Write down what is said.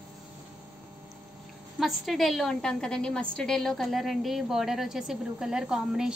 Mustard yellow అంటాం కదండి, mustard yellow colour అండి. బార్డర్ వచ్చేసి blue colour combination.